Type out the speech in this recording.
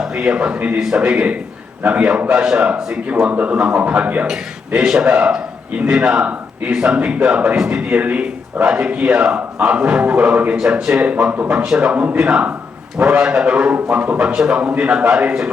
ರಾಷ್ಟ್ರೀಯ ಪ್ರತಿನಿಧಿ ಸಭೆಗೆ ನಮಗೆ ಅವಕಾಶ ಸಿಕ್ಕಿರುವಂತದ್ದು ನಮ್ಮ ಭಾಗ್ಯ. ದೇಶದ ಇಂದಿನ ಈ ಸಂದಿಗ್ಧ ಪರಿಸ್ಥಿತಿಯಲ್ಲಿ ರಾಜಕೀಯ ಆಗುಹೋಗುಗಳ ಬಗ್ಗೆ ಚರ್ಚೆ ಮತ್ತು ಪಕ್ಷದ ಮುಂದಿನ ಹೋರಾಟಗಳು ಮತ್ತು ಪಕ್ಷದ ಮುಂದಿನ ಕಾರ್ಯಚಟುವಟಿಕೆ.